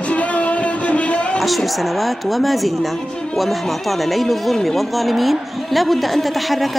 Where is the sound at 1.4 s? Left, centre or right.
Centre.